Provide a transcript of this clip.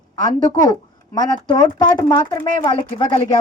అందుకు మన తోడ్పాటు మాత్రమే వాళ్ళకి ఇవ్వగలిగాం.